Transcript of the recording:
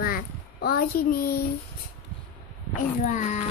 All you need is love.